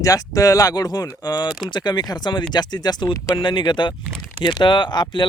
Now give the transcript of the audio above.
जास्त लागवड होऊन तुमचं कमी खर्चामध्ये जास्तीत जास्त उत्पन्न निघतं, हे तर आपल्याला.